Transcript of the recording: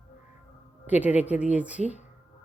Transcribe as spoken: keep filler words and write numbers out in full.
কেটে রেখে দিয়েছি।